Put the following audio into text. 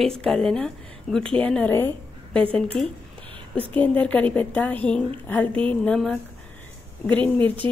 कर लेना, गुठलियाँ न रहे बेसन की। उसके अंदर करी पत्ता, हींग, हल्दी, नमक, ग्रीन मिर्ची।